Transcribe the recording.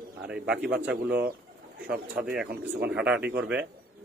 আর এই বাকি বাচ্চাগুলো সব ছাদে এখন কিছুক্ষণ হাঁটাহাঁটি করবে।